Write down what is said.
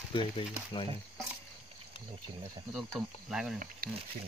เปื่อยไปอยู่หน่อยนึง ลูกชิ้นไหมจ๊ะ มันต้องต้มหลายกว่านี้ ลูกชิ้น